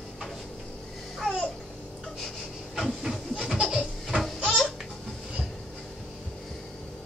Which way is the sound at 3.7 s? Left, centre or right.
Centre.